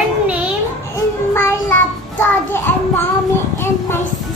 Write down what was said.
Name? In my lap, daddy and mommy and my sister.